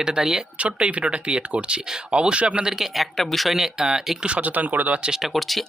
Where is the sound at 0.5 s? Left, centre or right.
Right.